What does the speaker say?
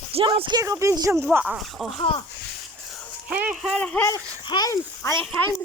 Zielonskiego 52A. O. Aha. Helm, ale helm.